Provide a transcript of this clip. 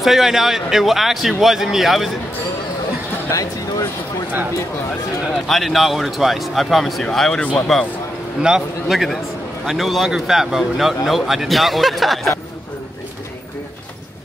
Tell you right now, it actually wasn't me. I was 19 orders for 14 people. I did not order twice. I promise you. I ordered one, bro. Not look at this. I'm no longer fat, bro. No, no, I did not order twice.